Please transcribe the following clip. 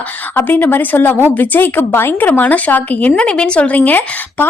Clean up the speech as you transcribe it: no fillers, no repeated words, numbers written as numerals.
அப்படின்ற மாதிரி சொல்லவும் விஜய்க்கு பயங்கரமான ஷாக்கு. என்ன நிவின் சொல்றீங்க?